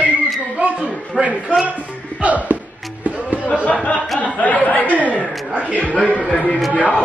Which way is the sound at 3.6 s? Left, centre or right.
Left.